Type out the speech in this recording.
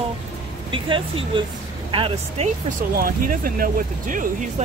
Because he was out of state for so long, he doesn't know what to do. He's